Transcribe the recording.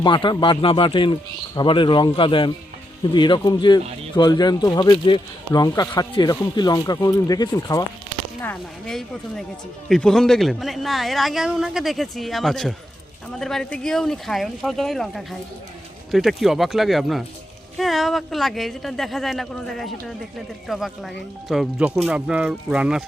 বাটনা বাটেন, খাবারে লঙ্কা দেন, কিন্তু এরকম যে জলজ্যান্তভাবে যে লঙ্কা খাচ্ছে, এরকম কি লঙ্কা কোনোদিন দেখেছেন খাওয়া? না না, আমি এই প্রথম দেখেছি। এই প্রথম দেখলেন? মানে না, এর আগে আমি ওনাকে দেখেছি। আমাদের বাড়িতে গিয়েও উনি খায়, উনি সব জায়গায় লঙ্কা খায়। তো এটা কি অবাক লাগে আপনার? হ্যাঁ, অবাক তো লাগে, যেটা দেখা যায় না কোনো জায়গায় সেটা দেখলে তো একটু অবাক লাগে। তো যখন আপনার রান্না